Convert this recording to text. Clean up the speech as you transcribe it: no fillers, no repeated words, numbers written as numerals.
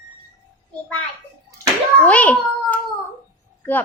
ที่บ้าน อุ้ย เกือบ